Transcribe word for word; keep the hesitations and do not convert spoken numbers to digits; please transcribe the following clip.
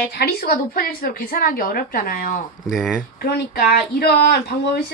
자릿수가 높아질수록 계산하기 어렵잖아요. 네. 그러니까 이런 방법을.